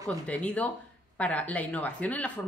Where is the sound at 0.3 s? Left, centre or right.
Centre.